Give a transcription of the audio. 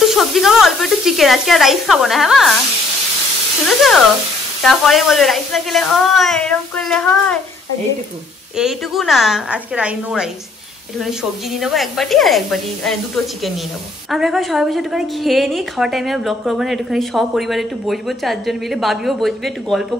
সবজি খাবো, অল্প একটু চিকেন, আজকে আর রাইস খাবো না। হ্যাঁ মা, শুনেছো? তারপরে বলবে রাইস না খেলে হয়, এরকম করলে হয়। এইটুকু না, আজকে নো রাইস। একটুখানি সবজি নিয়ে নেবো এক বাটি, আর এক বাটি মানে দুটো চিকেন নিয়ে নেবো। আমরা এখন সবাই বসে একটুখানি খেয়ে নিই, খাওয়ার টাইমে আর ব্লগ করবো না, একটুখানি সপরিবারে একটু বসবো চারজন মিলে, বাবিও বসবে, একটু গল্প।